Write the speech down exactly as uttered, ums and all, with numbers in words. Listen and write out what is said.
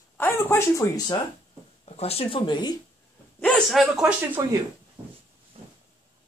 I have a question for you, sir. A question for me? Yes, I have a question for you.